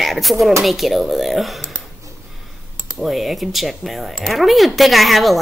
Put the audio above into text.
It's a little naked over there. Wait, I can check my light. I don't even think I have a